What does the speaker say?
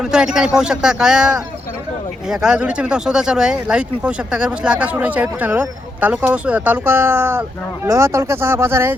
मित्रांनो, या ठिकाणी पाहू शकता या काळ्या जोडीचे मित्रांनो सौदा चालू आहे. लाईव्ह तुम्ही पाहू शकता घरबसल्या आकाश यांच्या युट्यूब चॅनलवर. तालुका लोहा तालुक्याचा हा बाजार आहे.